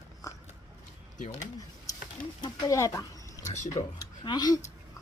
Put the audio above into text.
띠용. 아빠 해봐. 아, 싫어.